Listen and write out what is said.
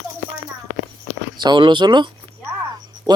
Solo solo? Yeah.